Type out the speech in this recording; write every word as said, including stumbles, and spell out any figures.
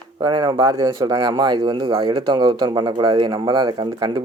உடனே நம்ம பாரதி வந்து சொல்கிறாங்க, அம்மா இது வந்து எடுத்தவங்க கவுத்தவங்க பண்ணக்கூடாது, நம்ம தான் அதை கண்டு கண்டு.